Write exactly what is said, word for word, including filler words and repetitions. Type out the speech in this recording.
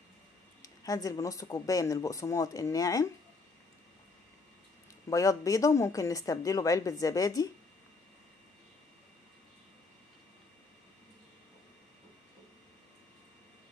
هنزل بنص كوباية من البقسماط الناعم، بياض بيضة، وممكن نستبدله بعلبة زبادي.